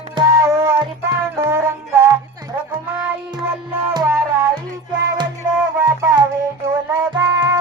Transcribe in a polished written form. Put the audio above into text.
ओ हरी पांडुरंगा, रखुमाई वल्लभा, राईच्या वल्लभा, पावे जोलगा.